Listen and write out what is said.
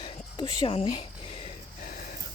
또 쉬하네.